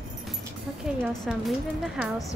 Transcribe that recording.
Okay, y'all, so I'm leaving the house.